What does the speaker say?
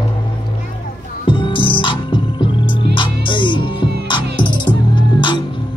Hey.